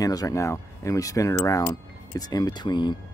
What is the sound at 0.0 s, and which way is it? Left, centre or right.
Speech, centre.